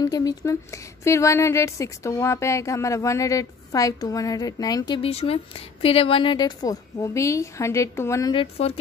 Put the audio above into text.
के बीच में। फिर 106 तो वहाँ पे आएगा हमारा 105 टू 109 के बीच में। फिर है 104, वो भी 100 टू 104 के।